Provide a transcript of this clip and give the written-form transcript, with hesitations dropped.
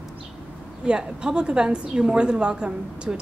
Yeah, public events, you're more than welcome to